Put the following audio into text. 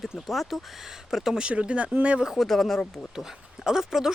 Плату, при тому, що людина не виходила на роботу. Але впродовж